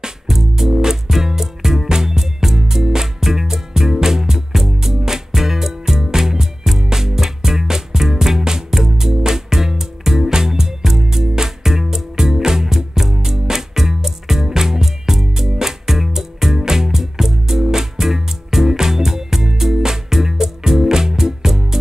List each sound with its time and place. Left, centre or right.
0.4 s music: centre